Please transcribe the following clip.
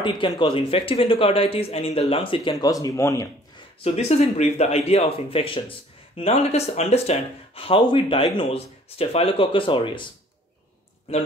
It can cause infective endocarditis, and in the lungs it can cause pneumonia. So this is in brief the idea of infections. Now let us understand how we diagnose Staphylococcus aureus. Now